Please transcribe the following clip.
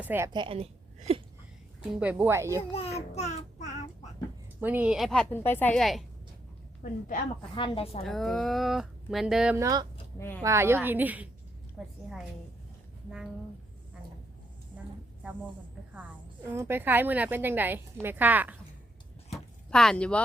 แสบแท้อันนี้ กินบ่อยๆอยู่ มื้อนี้ไอ้ผัดเพิ่นไปใส่เอ้ย เพิ่นไปเอาหมากกระทันได้สาร เออเหมือนเดิมเนาะ แม่ ว่าอยู่กินนี่ เพิ่นสิให้ นั่งอัน น้ำซาโมเพิ่นไปขาย เออไปขายมื้อน่ะเป็นจังไดแม่ค้า ผ่านอยู่บ่